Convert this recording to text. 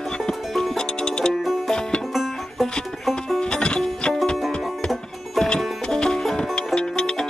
(no speech)